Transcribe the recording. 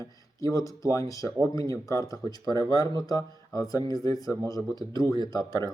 І от в плані ще обмінів карта хоч перевернута, але це, мені здається, може бути другий етап переговорів.